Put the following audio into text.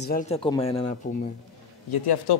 Βάλτε ακόμα ένα να πούμε. Γιατί αυτό.